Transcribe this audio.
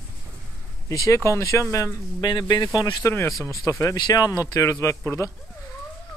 Bir şey konuşuyorum ben, beni konuşturmuyorsun Mustafa'ya. Bir şey anlatıyoruz bak burada.